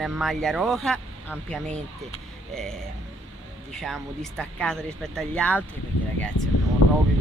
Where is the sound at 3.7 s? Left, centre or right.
Centre.